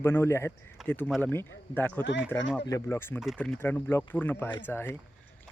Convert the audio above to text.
बनवले आहेत ते तुम्हाला मी दाखवतो मित्रांनो आपल्या ब्लॉग्समध्ये. तर मित्रांनो, ब्लॉग पूर्ण पाहायचा आहे.